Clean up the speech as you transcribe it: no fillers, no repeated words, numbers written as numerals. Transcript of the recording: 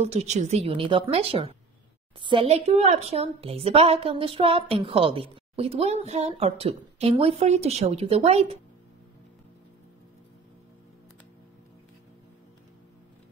To choose the unit of measure. Select your option, place the bag on the strap and hold it with one hand or two, and wait for it to show you the weight.